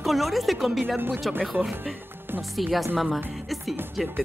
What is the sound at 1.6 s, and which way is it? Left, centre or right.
A woman's voice, centre.